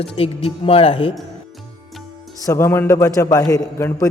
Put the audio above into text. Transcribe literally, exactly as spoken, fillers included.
एक दीपमाळ आहे. सभामंडपाच्या बाहेर गणपती.